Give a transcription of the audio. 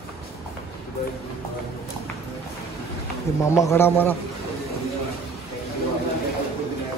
ये मामा खड़ा हमारा।